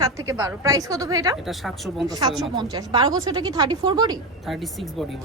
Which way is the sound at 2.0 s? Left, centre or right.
Centre.